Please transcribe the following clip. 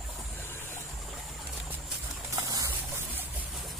(no speech)